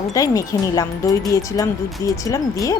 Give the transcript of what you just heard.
ওটাই মেখে নিলাম, দই দিয়েছিলাম, দুধ দিয়েছিলাম, দিয়ে।